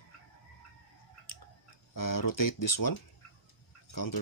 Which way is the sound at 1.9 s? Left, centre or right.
Left.